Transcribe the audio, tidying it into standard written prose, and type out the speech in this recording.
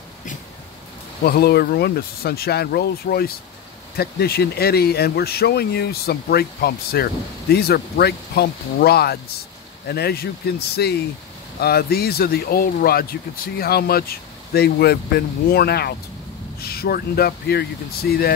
Well, hello everyone, Mr. Sunshine Rolls Royce Technician Eddie, and we're showing you some brake pumps here. These are brake pump rods, and as you can see, these are the old rods. You can see how much they have been worn out, shortened up here. You can see that.